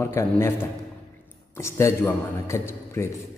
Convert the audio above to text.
Marka neefta istaaji waa macnaa catch breath.